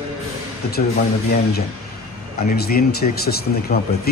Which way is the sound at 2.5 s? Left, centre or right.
Left.